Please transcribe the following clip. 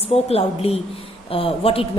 Spoke loudly what it.